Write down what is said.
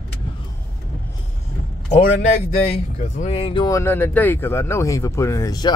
Or the next day, because we ain't doing nothing today, because I know he ain't even put in his shot.